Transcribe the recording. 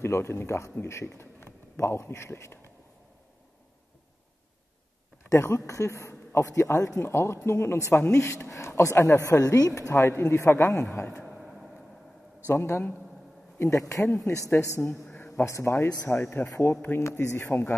Die Leute in den Garten geschickt. War auch nicht schlecht. Der Rückgriff auf die alten Ordnungen, und zwar nicht aus einer Verliebtheit in die Vergangenheit, sondern in der Kenntnis dessen, was Weisheit hervorbringt, die sich vom Geist.